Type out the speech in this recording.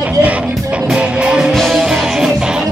Again.